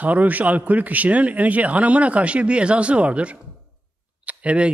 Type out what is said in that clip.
Sarhoş, alkolik kişinin önce hanımına karşı bir ezası vardır. Eve.